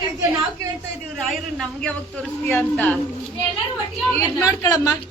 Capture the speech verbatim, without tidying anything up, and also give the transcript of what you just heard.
ನಾವ್ ಕೇಳ್ತಾ ಇದೀವಿ, ರಾಯರು ನಮ್ಗೆ ಯಾವಾಗ ತೋರಿಸ್ತೀಯ ಅಂತ. ಇದ್ ಮಾಡ್ಕೊಳಮ್ಮ.